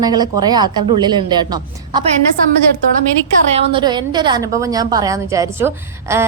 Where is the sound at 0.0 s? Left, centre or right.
Centre.